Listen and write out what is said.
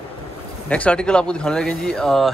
Next article आपको दिखाने लगे जी।